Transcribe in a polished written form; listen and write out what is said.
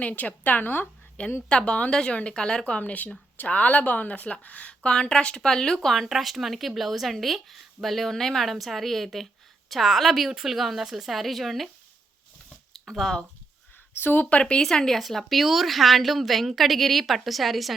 నేను చెప్తాను. ఎంత బాగుందో చూడండి కలర్ కాంబినేషన్, చాలా బాగుంది అసలు. కాంట్రాస్ట్ పళ్ళు, కాంట్రాస్ట్ మనకి బ్లౌజ్ అండి. భలే ఉన్నాయి మేడం శారీ అయితే, చాలా బ్యూటిఫుల్గా ఉంది అసలు శారీ చూడండి. Wow, super piece అండి అసలు. ప్యూర్ హ్యాండ్లూమ్ వెంకటగిరి పట్టు శారీస్.